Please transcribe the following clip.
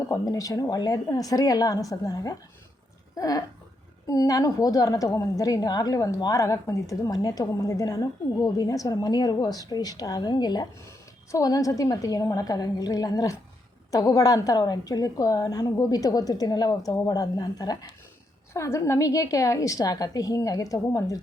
Combination ಒಳ್ಳೇದು ಸರಿಯಲ್ಲ ಅನಿಸ್ತದೆ ನನಗೆ. ನಾನು ಹೋದ ವಾರನೇ ತೊಗೊಂಬಂದಿದ್ದೆ ರೀ. ಇನ್ನು ಆಗಲೇ ಒಂದು ವಾರ ಆಗಕ್ಕೆ ಬಂದಿತ್ತದು. ಮೊನ್ನೆ ತೊಗೊಂಬಂದಿದ್ದೆ ನಾನು ಗೋಬಿನ. ಸೊ ನಮ್ಮ ಮನೆಯವ್ರಿಗೂ ಅಷ್ಟು ಇಷ್ಟ ಆಗಂಗಿಲ್ಲ. ಸೊ ಒಂದೊಂದು ಸರ್ತಿ ಮತ್ತು ಏನೂ ಮಾಡೋಕ್ಕಾಗಂಗಿಲ್ಲ ರೀ. ಇಲ್ಲಾಂದ್ರೆ ತೊಗೋಬೇಡ ಅಂತಾರೆ ಅವ್ರು. ಆ್ಯಕ್ಚುಲಿ ನಾನು ಗೋಬಿ ತೊಗೋತಿರ್ತೀನಲ್ಲ, ಅವಾಗ ತೊಗೋಬೇಡ ಅದನ್ನ ಅಂತಾರೆ. ಸೊ ಆದರೂ ನಮಗೆ ಇಷ್ಟ ಆಕತಿ, ಹೀಗಾಗಿ ತೊಗೊಂಬಂದಿರ್ತೀವಿ.